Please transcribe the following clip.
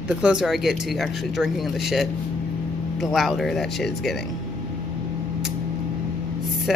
The closer I get to actually drinking the shit, the louder that shit is getting. So.